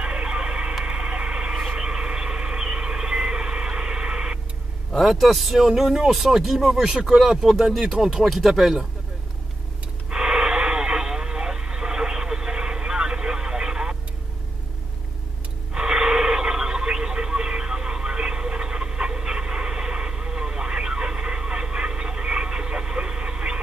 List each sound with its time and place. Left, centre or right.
0.0 s music: right
0.8 s insect: right
5.0 s speech: centre
10.0 s radio: right
15.7 s a sound: right